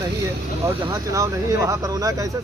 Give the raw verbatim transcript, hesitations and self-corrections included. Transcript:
नहीं है और जहां चुनाव नहीं है वहां कोरोना कैसे।